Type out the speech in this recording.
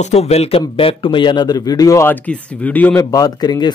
दोस्तों welcome back to my another video. आज की इस वीडियो में बात करेंगे।